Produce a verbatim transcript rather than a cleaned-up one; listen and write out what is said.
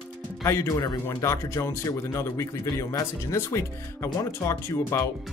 How you doing, everyone? Doctor Jones here with another weekly video message. And this week, I want to talk to you about